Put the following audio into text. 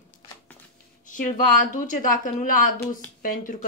Și îl va aduce dacă nu l-a adus, pentru că